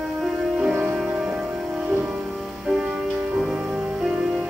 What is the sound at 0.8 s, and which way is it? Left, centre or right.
Music, centre.